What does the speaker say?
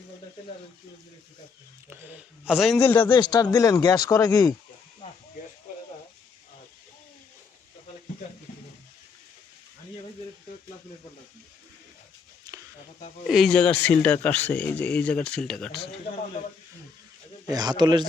আচ্ছা, ইঞ্জিনটা যে স্টার্ট দিলেন, গ্যাস করে কি? এই জায়গার সিলটা কাটছে, এই যে এই জায়গার সিলটা কাটছে, এই হাতলের।